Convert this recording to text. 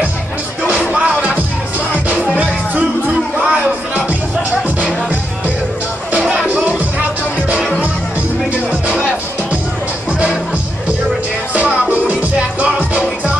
This dude's wild, I see the sign next 2 miles, and I be you got hoes, and how come your right arm is bigger than your left? You're a damn slob, but when you jack off, the only time.